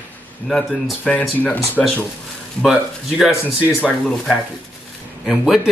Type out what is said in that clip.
Nothing's fancy, nothing special. But as you guys can see, it's like a little packet. And with